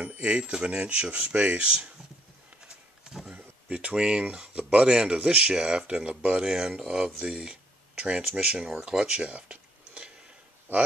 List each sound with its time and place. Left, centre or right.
0.0 s speech: right
3.0 s a sound: centre
3.3 s a sound: right
4.8 s speech: centre
8.9 s tick-tock: centre
10.7 s speech: right